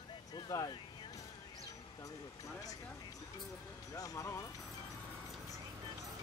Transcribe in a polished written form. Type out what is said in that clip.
কোথায়? মারো মারো।